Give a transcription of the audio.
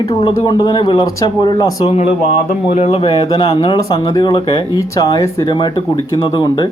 ഉള്ളത് കൊണ്ട് തന്നെ വിളർച്ച പോലുള്ള അസുഖങ്ങൾ, വാദം മൂലമുള്ള വേദന, അങ്ങനെയുള്ള സംഗതികളൊക്കെ ഈ ചായ സ്ഥിരമായിട്ട് കുടിക്കുന്നത് കൊണ്ട്